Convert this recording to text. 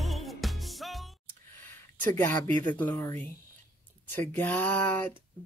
To God be the glory. To God.